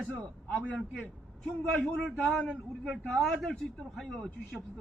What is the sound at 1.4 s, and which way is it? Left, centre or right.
Speech, centre.